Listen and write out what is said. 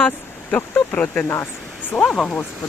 Нас, то хто проти нас? Слава Господу!